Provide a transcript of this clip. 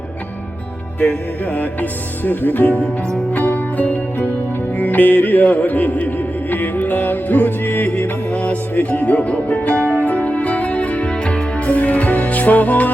때가 있으니 미련이 두지 마세요.